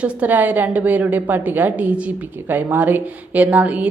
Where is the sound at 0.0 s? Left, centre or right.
Right.